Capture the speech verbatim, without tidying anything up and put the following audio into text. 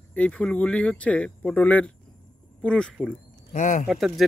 এই ফুলগুলি হচ্ছে পটলের পুরুষ ফুল, হ্যাঁ। অর্থাৎ।